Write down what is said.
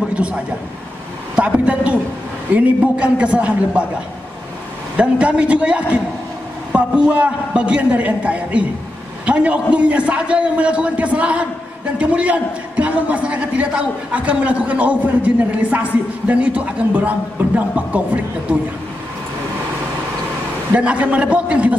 Begitu saja. Tapi tentu ini bukan kesalahan lembaga. Dan kami juga yakin Papua bagian dari NKRI. Hanya oknumnya saja yang melakukan kesalahan. Dan kemudian kalau masyarakat tidak tahu akan melakukan overgeneralisasi dan itu akan berdampak konflik tentunya. Dan akan merepotkan kita.